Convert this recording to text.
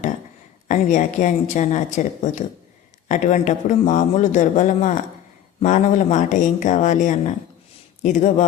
అని వ్యాఖ్యానించాను ఆశ్చర్యపోతూ. అటువంటప్పుడు మామూలు దుర్బల మానవుల మాట ఏం కావాలి అన్నాను. ఇదిగో.